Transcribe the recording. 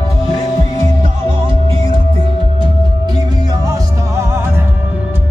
Repii talon irti kivijalastaan.